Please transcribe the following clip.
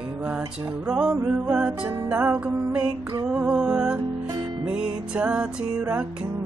ไม่ว่าจะร้อนหรือว่าจะหนาวก็ไม่กลัว มีเธอที่รักข้าง